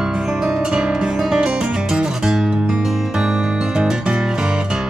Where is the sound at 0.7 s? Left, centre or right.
Centre.